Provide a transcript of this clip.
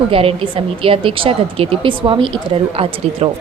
Guarantee ಸಮಿತಿ ಅಧ್ಯಕ್ಷ ಗದ್ದಿಗೆ ತಿಪ್ಪೇಸ್ವಾಮಿ ಇತರರು ಹಾಜರಿದ್ದರು.